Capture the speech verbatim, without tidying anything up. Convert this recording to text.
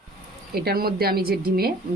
এটার মধ্যে আমি যে ডিমে।